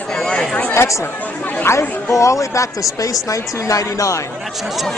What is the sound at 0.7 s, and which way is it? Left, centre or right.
Speech, left.